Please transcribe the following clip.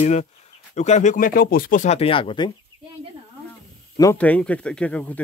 Eu quero ver como é que é o poço. O poço já tem água, tem? Tem ainda não. Não tem. O que é que aconteceu?